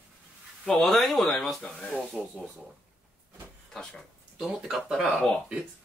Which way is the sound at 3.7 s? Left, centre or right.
Centre.